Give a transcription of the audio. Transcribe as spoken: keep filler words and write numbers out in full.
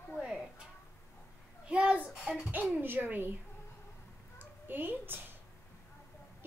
Wait. He has an injury. Eat.